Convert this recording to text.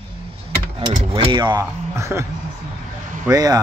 I was way off. Way off.